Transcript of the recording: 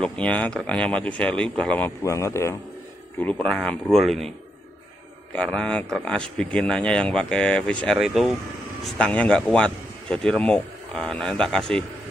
Bloknya kerkanya Macucelli udah lama banget ya. Dulu pernah ambrol ini karena kerkas bikinannya yang pakai Fish R itu stangnya nggak kuat, jadi remuk. Nah, nanti tak kasih.